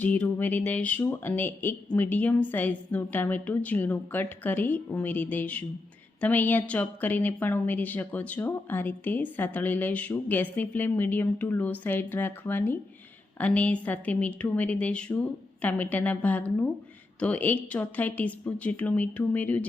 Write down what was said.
જીરું ઉમેરી દઈશું અને એક મીડિયમ સાઇઝનું ટામેટું ઝીણું કટ કરી ઉમેરી દઈશું. તમે અહીંયા ચોપ કરીને પણ ઉમેરી શકો છો. આ રીતે સાતળી લઈશું. ગેસની flame medium to low side રાખવાની અને સાથે મીઠું ઉમેરી દઈશું ટામેટાના ભાગનું. તો 1/4 ટીસ્પૂન જેટલું મીઠું ઉમેર્યું.